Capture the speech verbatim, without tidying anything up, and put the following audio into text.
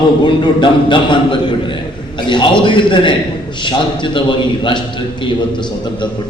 ಗುಂಡು ಡಮ್ ಡಮ್ ಅನ್ಬೇಕು ಬಿಟ್ರೆ ಅದು ಯಾವುದೂ ಇಲ್ದೇನೆ ಶಾಂತಿಯುತವಾಗಿ ಈ ರಾಷ್ಟ್ರಕ್ಕೆ ಇವತ್ತು ಸ್ವಾತಂತ್ರ್ಯ ಕೊಟ್ಟು.